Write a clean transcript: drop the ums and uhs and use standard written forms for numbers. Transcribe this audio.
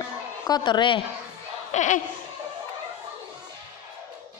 Kotor eh.